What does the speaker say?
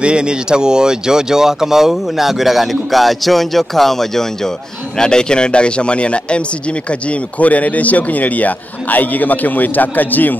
Niĩ njĩtagwo Jojo wa Kamau na ngwĩraga nĩ kukaa chonjo kama jonjo, na ndagĩka ĩno nĩ ndagĩcemania na MC Jimmy Kajim kũrĩa nenda cia ũkinyanĩria, aingĩ makĩmwĩta Kajim.